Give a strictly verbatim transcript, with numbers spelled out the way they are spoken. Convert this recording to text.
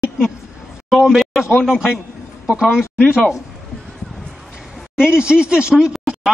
Går med os rundt omkring på Kongens Nytorv. Det er det sidste skud på.